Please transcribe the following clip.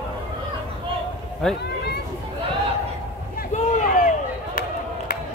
Ai.